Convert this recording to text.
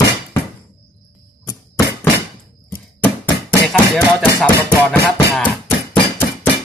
โอเคครับเดี๋ยวเราจะสับกันก่อนนะครับ